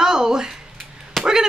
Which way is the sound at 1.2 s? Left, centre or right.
Centre.